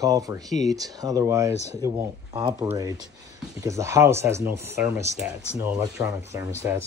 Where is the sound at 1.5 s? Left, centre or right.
Left.